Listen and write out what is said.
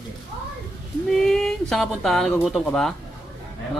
Ning! Saan ka punta? Nagugutom ka ba?